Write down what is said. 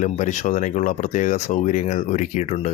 പരിശോധനയ്ക്കുള്ള പ്രത്യേക സൗകര്യങ്ങൾ ഒരുക്കിയിട്ടുണ്ട്.